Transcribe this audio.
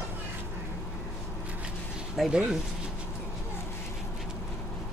They do.